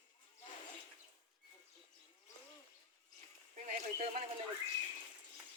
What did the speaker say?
เป็นไงเคยเติมมันคนหนึ่ง